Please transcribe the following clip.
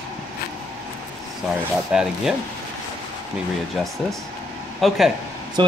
Sorry about that again. Let me readjust this. Okay, so